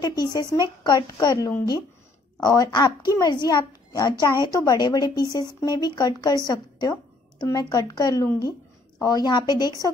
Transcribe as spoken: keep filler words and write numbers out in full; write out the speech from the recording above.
Pieces में cut कर लूँगी और आपकी मर्ज़ी, आप चाहे तो बड़े बड़े पीसेस में भी कट कर सकते हो। तो मैं कट कर लूँगी और यहाँ पे देख सकते।